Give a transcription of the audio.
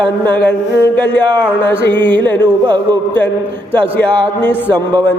തന്മകൻ കല്യാണശീലനുപഗുപ്തൻ തസ്യാഗ്നിസംഭവൻ.